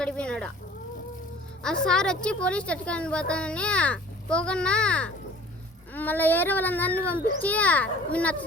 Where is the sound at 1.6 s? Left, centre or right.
Centre.